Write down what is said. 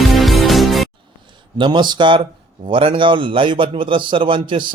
नमस्कार, वरणगाव लाईव्ह बातमीपत्रात सर्वांचे.